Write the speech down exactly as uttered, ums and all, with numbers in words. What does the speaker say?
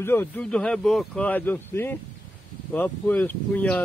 Tudo rebocado assim, lá por esse punhado.